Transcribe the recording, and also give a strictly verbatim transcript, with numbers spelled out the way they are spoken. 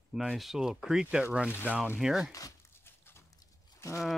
Nice little creek that runs down here. Uh,